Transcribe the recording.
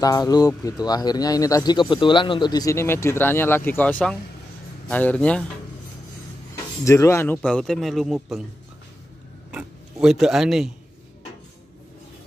Talup gitu. Akhirnya ini tadi kebetulan untuk di sini Meditranya lagi kosong. Akhirnya jero anu baute melu mubeng. Wedokane.